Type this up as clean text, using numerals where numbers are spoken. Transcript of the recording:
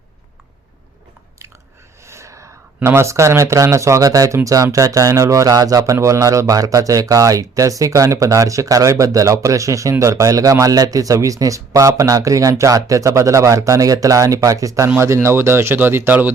नमस्कार मित्रांनो, स्वागत आहे तुमचं आमच्या चॅनलवर. आज आपण बोलणार आहोत भारताच्या एका ऐतिहासिक आणि धाडसी कारवाईबद्दल, ऑपरेशन सिंदूर. पहलगाम हल्ल्यातील 26 निष्पाप नागरिकांच्या हत्येचा बदला भारताने घेतला आणि पाकिस्तानमधील 9 दहशतवादी तळ.